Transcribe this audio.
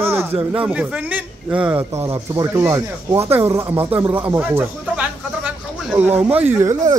عليك جميع. نعم أخويا. فنين. يا طرب تبارك الله، واعطيهم الرقم، أعطيهم الرقم أخويا. طبعا طبعا. اللهم هي لا.